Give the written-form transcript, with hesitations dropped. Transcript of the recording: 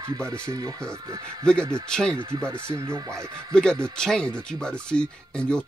You about to see in your husband. Look at the change that you about to see in your wife. Look at the change that you about to see in your